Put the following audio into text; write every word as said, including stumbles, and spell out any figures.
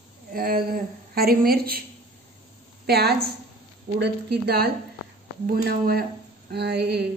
हरी मिर्च, प्याज, उड़द की दाल, भुना हुआ ये।